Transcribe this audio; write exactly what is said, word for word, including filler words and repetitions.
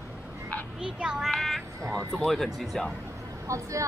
鸡脚啊！哇，这么会啃鸡脚，好吃。